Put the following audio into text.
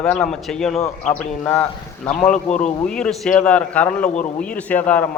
தான் நம்ம செய்யணும் அப்படின்னா நம்மளுக்கு ஒரு உயிர் சேதாரம், கரண்டில் ஒரு உயிர் சேதாரம்.